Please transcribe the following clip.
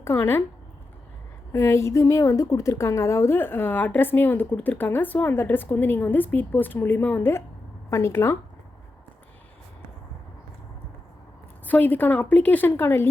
இதுவுமே வந்து கொடுத்துருக்காங்க. அதாவது அட்ரஸ்மே வந்து கொடுத்துருக்காங்க. ஸோ அந்த அட்ரஸ்க்கு வந்து நீங்கள் வந்து ஸ்பீட் போஸ்ட் மூலிமா வந்து பண்ணிக்கலாம். ஸோ இதுக்கான அப்ளிகேஷனுக்கான